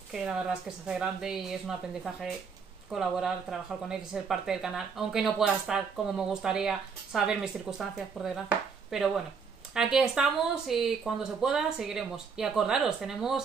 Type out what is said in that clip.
Que la verdad es que se hace grande y es un aprendizaje colaborar, trabajar con él y ser parte del canal, aunque no pueda estar como me gustaría, saber mis circunstancias, por desgracia. Pero bueno, aquí estamos y cuando se pueda seguiremos. Y acordaros, tenemos